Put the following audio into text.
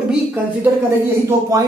भी कंसीडर करेगी यही दो पॉइंट।